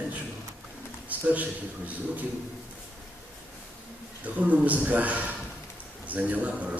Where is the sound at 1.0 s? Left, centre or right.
Right.